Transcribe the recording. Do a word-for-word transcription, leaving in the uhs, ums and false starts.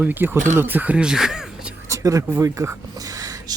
Чоловіки ходили в цих рижих черевиках.